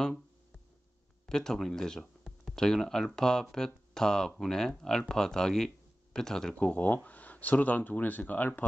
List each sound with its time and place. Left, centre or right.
1.2 s speech: centre